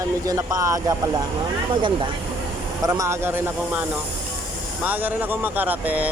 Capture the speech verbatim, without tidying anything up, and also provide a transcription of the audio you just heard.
Medyo napaaga pala. Maganda. Para maaga rin akong mano. Maaga rin akong makarating.